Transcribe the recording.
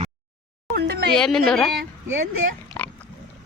ఏంది నూరా? ఏంది?